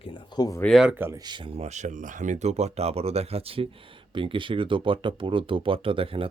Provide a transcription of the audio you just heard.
কিনা। খুব rare collection মাশাআল্লাহ। আমি দোপাট্টা আবারও দেখাচ্ছি, পিঙ্কিশের দোপাট্টা, পুরো দোপাট্টা দেখেন।